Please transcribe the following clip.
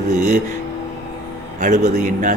அழுவது என்னால்.